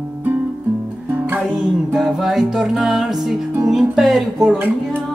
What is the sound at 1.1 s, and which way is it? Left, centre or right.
Music, right.